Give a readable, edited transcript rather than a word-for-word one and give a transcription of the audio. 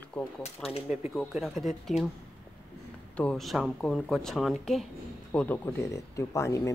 छिलकों को पानी में भिगो के रख देती हूँ, तो शाम को उनको छान के पौधों को दे देती हूँ पानी में।